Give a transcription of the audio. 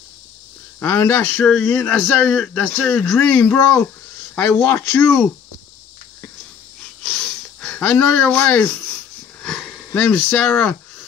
And that's your dream, bro. I watch you. I know your wife. Name's Sarah.